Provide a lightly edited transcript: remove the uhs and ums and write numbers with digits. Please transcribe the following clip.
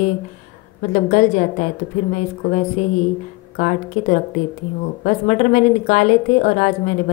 मतलब गल जाता है, तो फिर मैं इसको वैसे ही काट के तो रख देती हूँ। बस मटर मैंने निकाले थे और आज मैंने।